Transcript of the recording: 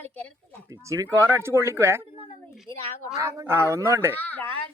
പിച്ചി മിക്കവാറും അടിച്ച് കൊള്ളിക്കുവേ. ആ, ഒന്നുണ്ട്.